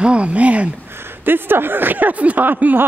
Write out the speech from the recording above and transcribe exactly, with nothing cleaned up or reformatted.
Oh man, this dog has nine lives.